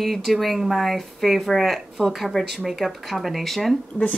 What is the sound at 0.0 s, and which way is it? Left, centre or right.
A woman's voice, centre.